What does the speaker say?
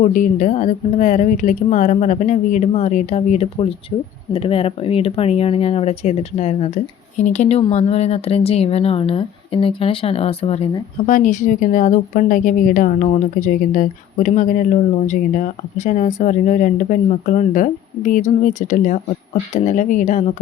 പൊടിയുണ്ട്, അതുകൊണ്ട് വേറെ വീട്ടിലേക്ക് മാറാൻ പറഞ്ഞപ്പോൾ ഞാൻ വീട് മാറിയിട്ട് ആ വീട് പൊളിച്ചു. എന്നിട്ട് വേറെ വീട് പണിയാണ് ഞാൻ അവിടെ ചെയ്തിട്ടുണ്ടായിരുന്നത്. എനിക്ക് എന്റെ ഉമ്മ എന്ന് പറയുന്നത് അത്രയും ജീവനാണ് എന്നൊക്കെയാണ് ഷാനവാസ് പറയുന്നത്. അപ്പോൾ അനീഷ് ചോദിക്കുന്നത് അത് ഉപ്പ ഉണ്ടാക്കിയ വീടാണോ എന്നൊക്കെ ചോദിക്കുന്നത്, ഒരു മകനല്ലേ ഉള്ളൂ എന്ന് ചോദിക്കുന്നത്. അപ്പോൾ ഷാനവാസ് പറയുന്നത് രണ്ട് പെൺമക്കളുണ്ട്, വീടൊന്നും വെച്ചിട്ടില്ല, ഒറ്റ നില വീടാന്നൊക്കെ.